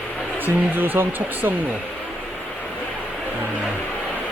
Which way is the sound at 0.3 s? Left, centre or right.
Right.